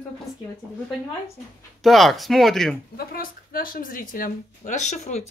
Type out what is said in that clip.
Опрыскиватели, вы понимаете? Так, смотрим. Вопрос к нашим зрителям. Расшифруйте.